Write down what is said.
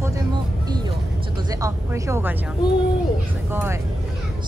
こでもいいよ。ちょっとあ、これ氷河じゃん。おお。すごい。